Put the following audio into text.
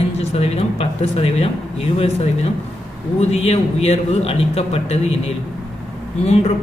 5%, 10%, 20% ஊதிய உயர்வு அளிக்கப்பட்டது எனில். 3.